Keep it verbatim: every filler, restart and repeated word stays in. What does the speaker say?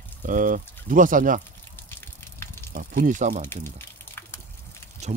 어, 누가 싸냐? 아, 본인이 싸면 안 됩니다.